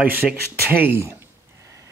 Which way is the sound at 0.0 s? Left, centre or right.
Right.